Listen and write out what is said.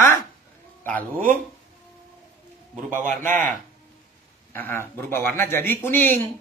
Lalu berubah warna. Berubah warna jadi kuning.